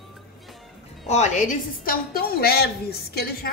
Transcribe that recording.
Olha, eles estão tão leves que eles já